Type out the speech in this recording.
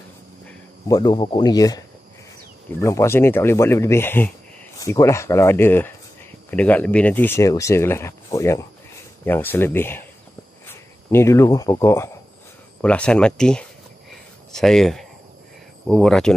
Buat dua pokok ni je. Di bulan puasa ni tak boleh buat lebih-lebih. Ikutlah kalau ada kedekat lebih nanti saya usahakanlah pokok yang selebih. Ni dulu pokok pulasan mati. Saya bubur racun.